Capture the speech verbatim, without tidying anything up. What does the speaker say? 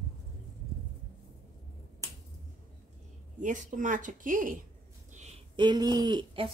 E esse tomate aqui, ele é